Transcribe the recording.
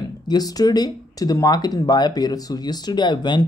Yesterday to the market and buy a pair of shoes. Yesterday I went.